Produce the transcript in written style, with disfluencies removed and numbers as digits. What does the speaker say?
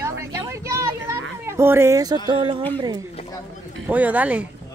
Por eso todos los hombres. Pollo, dale.